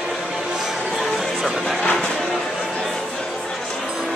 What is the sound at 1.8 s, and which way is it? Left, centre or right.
Vehicle, left.